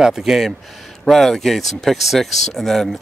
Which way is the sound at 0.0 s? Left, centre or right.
Centre.